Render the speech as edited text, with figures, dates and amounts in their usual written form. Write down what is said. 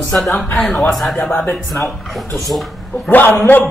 Nsa da mpan na wasa de aba abɛtena wo to so. Woammɔ.